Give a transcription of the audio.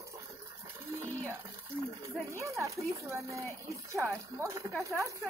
И замена, присланная из чаш, может оказаться